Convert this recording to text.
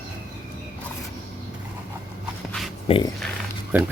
นี่